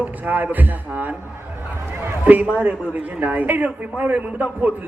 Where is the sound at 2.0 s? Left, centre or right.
Right.